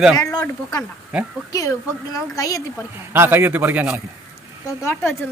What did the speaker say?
മേളിലോട്ട് പൊക്കണ്ട, പൊക്കി പൊക്കി നമുക്ക് കൈയെത്തി പറിക്കാം. ആ, കൈയെത്തി പറിക്കാൻ കണക്കിന്. തോട്ടം വെച്ച്.